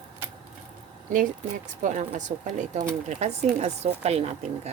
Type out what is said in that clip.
Next po ng asukal, itong klaseng asukal natin, guys.